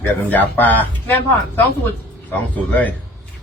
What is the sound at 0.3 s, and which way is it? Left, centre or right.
A woman's voice, left.